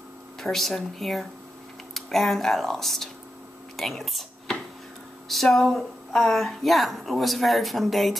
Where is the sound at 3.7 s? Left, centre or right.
Centre.